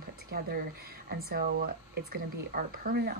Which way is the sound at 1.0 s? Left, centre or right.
Right.